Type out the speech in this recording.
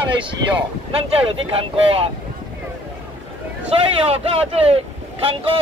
的时哦，咱才就伫牵股啊。所以哦，到这个牵股。